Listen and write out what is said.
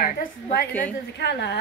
That's white, that's the color.